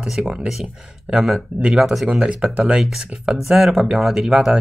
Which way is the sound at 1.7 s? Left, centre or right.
Centre.